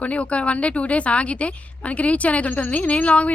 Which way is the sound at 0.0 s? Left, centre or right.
Left.